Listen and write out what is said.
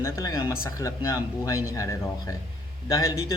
Na talagang masaklap nga ang buhay ni Harry Roque. Dahil dito